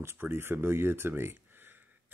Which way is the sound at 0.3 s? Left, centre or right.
Right.